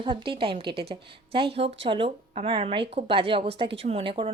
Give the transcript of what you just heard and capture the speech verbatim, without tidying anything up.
ভাবতেই টাইম কেটে যায়। যাই হোক, চলো, আমার আলমারির খুব বাজে অবস্থা, কিছু মনে করো।